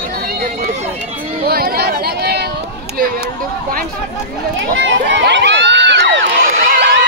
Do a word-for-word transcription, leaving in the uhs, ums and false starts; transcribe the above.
ಎರಡು ಪಾಯಿಂಟ್ಸ್.